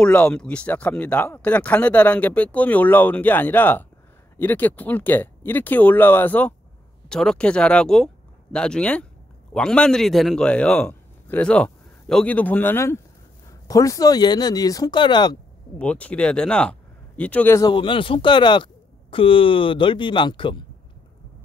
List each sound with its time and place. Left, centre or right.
0.0 s a man's voice: centre
15.8 s speech: centre